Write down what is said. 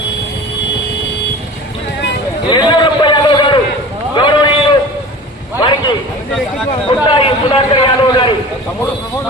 నెల్లూరప్ప యాదవ్ గారు గౌరవనీయులు వారికి పుట్టాయి సుధాకర్ యాదవ్ గారి.